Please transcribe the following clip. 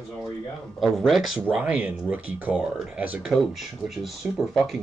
A Rex Ryan rookie card as a coach, which is super fucking